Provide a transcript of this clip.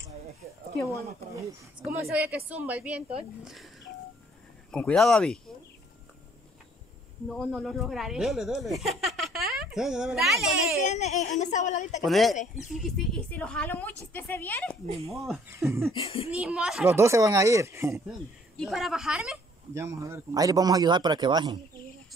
Qué bonito. Es como se oye que zumba el viento, ¿eh? Con cuidado, Abby. No, no lo lograré. Dele, dele. Dale. Dale. En esa voladita que se ve. Y si lo jalo mucho, ¿usted se viene? Ni modo. Ni modo. Los dos se van a ir. ¿Y para bajarme? Ya vamos a ver cómo. Ahí les vamos a ayudar para que bajen.